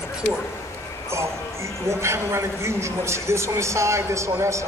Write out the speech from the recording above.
The port. You want panoramic views. You want to see this on the side, this on that side.